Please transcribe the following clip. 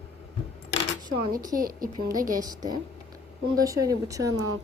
Şu an iki ipim de geçti. Bunu da şöyle bıçağın altına.